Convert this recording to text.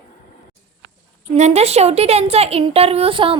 नंतर शेवटी त्यांचा इंटरव्ह्यू.